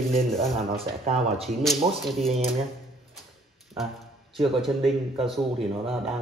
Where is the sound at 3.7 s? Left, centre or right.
Centre.